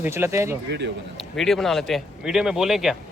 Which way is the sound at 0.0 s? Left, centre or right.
Centre.